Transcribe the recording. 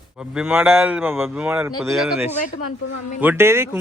బబ్బి model, మా బబ్బి model పొద్దుగానే. పువ్వెట్టు మనుపు mummy. బొట్టేది.